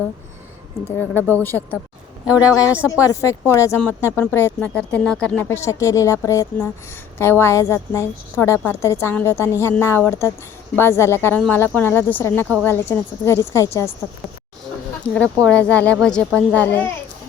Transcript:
नंतर इकडं बघू शकता, एवढ्या काय असं परफेक्ट पोळ्या जमत नाही, पण प्रयत्न करते. न करण्यापेक्षा केलेला प्रयत्न काय वाया जात नाही. थोड्याफार तरी चांगले होतात आणि ह्यांना आवडतात, बास झाल्या. कारण मला कोणाला दुसऱ्यांना खाऊ घालायचे नसतात, घरीच खायचे असतात. इकडे पोळ्या झाल्या, भजे पण झाले.